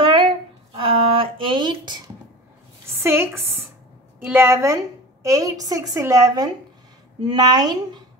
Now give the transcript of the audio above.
8, 6, 11, 8, 6, 11, 9।